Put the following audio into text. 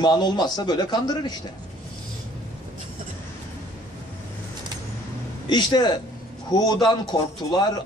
İman olmazsa böyle kandırır işte. İşte Hu'dan korktular.